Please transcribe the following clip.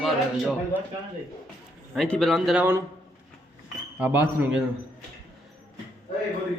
જો અહીંથી પેલા અંદર આવવાનું. આ બાથરૂમ કીધું.